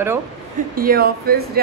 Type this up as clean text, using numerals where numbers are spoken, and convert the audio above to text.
ये ऑफिस।